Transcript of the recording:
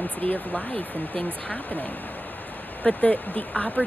Of life and things happening. But the opportunity.